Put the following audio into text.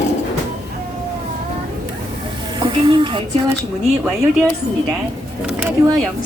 고객님 결제와 주문이 완료되었습니다. 카드와 영수.